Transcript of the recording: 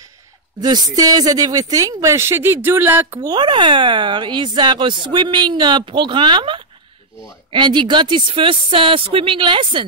The stairs and everything, but Shady do like water. He's at a swimming program, and he got his first swimming lesson.